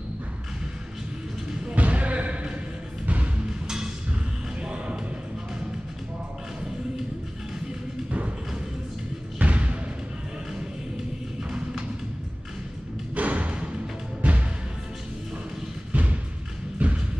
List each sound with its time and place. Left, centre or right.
1.8 s basketball bounce: right
3.6 s a sound: centre
4.6 s music: right
9.4 s basketball bounce: right
13.1 s thump: right
14.2 s music: right
15.9 s music: right
16.7 s thump: right